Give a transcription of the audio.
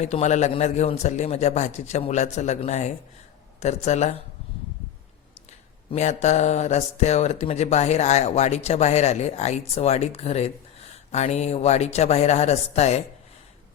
मी तुम्हाला लग्नात घेऊन चालले. माझ्या भाचीच्या मुलाचं लग्न आहे. तर चला, मी आता रस्त्यावरती म्हणजे बाहेर वाडीच्या बाहेर आले. आईचं वाडीत घर आहेत आणि वाडीच्या बाहेर हा रस्ता आहे.